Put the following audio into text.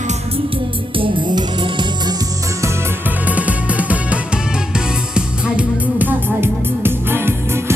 힘들 때도 하루하루.